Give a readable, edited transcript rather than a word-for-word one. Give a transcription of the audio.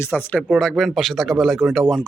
Subscribe করে রাখবেন, পাশে থাকা বেল আইকনটা অন।